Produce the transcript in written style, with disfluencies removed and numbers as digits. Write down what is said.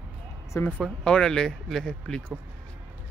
Se me fue. Ahora les explico.